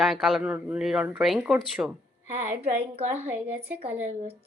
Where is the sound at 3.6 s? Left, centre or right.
Right.